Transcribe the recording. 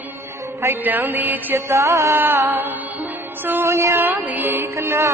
ထိုက်တန်သည်ချစ်သား ဆိုညာသည်ခဏ။